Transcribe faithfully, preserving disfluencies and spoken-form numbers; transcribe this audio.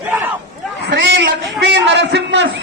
Shri Lakshmi Narasimha.